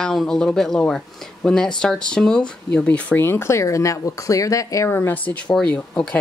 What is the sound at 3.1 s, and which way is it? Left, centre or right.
Speech, left.